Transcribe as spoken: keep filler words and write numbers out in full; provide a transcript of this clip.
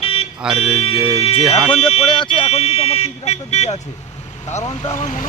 আর যে- যে হাট এখন যে পড়ে আছে, এখন কিন্তু আমার পিচ রাস্তার দিকে আছে। কারণটা আমার মনে।